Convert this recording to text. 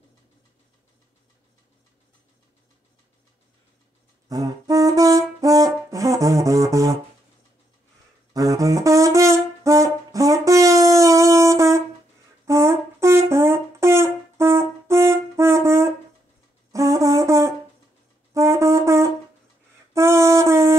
(no speech)